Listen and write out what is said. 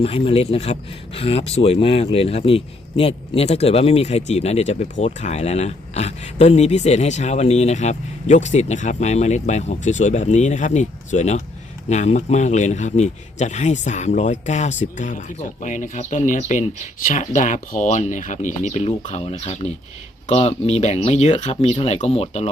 ไม้เมล็ดนะครับฮาร์ปสวยมากเลยนะครับนี่เนี่ยถ้าเกิดว่าไม่มีใครจีบนะเดี๋ยวจะไปโพสต์ขายแล้วนะอ่ะต้นนี้พิเศษให้เช้าวันนี้นะครับ ยกสิทธิ์นะครับไม้เมล็ดใบหอกสวยๆแบบนี้นะครับนี่สวยเนาะงามมากๆเลยนะครับนี่จัดให้ 399 บาทที่บอกไปนะครับต้นนี้เป็นชฎาพรนะครับนี่อันนี้เป็นลูกเขานะครับนี่ ก็มีแบ่งไม่เยอะครับมีเท่าไหร่ก็หมดตลอด